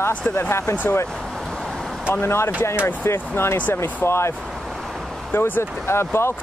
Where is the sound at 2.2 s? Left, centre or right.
Left.